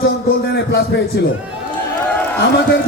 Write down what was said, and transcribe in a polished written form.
Golden A+ পেয়েছিল। আমাদের।